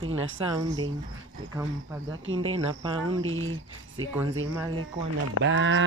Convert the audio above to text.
Na sounding nikampaga kinde na paundi, siku nzima alikuwa na ba.